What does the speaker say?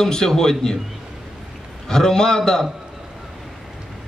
Сьогодні громада.